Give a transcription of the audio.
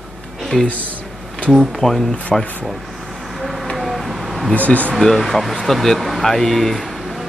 Is 2.5 volt. This is the capacitor that I